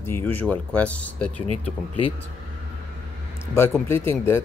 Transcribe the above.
The usual quests that you need to complete. By completing